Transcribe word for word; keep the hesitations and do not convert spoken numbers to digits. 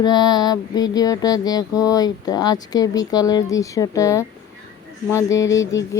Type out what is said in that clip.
ভিডিওটা দেখো, এটা আজকে বিকালের দৃশ্যটা আমাদের এইদিকে।